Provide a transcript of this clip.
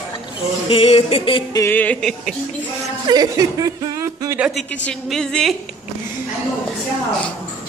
We don't think kitchen busy. I know, yeah.